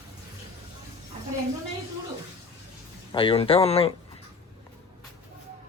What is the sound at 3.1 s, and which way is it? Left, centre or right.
Speech, centre.